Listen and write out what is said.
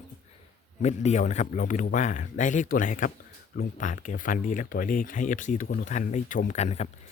เม็ดเดียวนะครับเราไปดูว่าได้เลขตัวไหนครับลุงปาดแกฟันดีและปล่อยเลขให้ FC ทุกคนทุกท่านได้ชมกันนะครับ